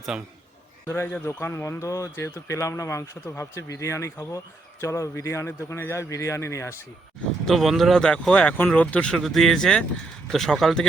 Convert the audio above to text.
বন্ধুরা, এই যে দোকান বন্ধ, যেহেতু পেলাম না মাংস, তো ভাবছি বিরিয়ানি খাবো। চলো বিরিয়ানির দোকানে যাই, বিরিয়ানি নিয়ে আসি। তো বন্ধুরা দেখো, এখন রোদ্দুর শুরু দিয়েছে, তো সকাল থেকে।